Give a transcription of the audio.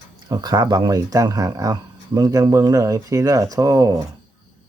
เอาขาบังไว้อีกตั้งหากเอาเบิ่งจังเบิ่งเด้อ FC เด้อโท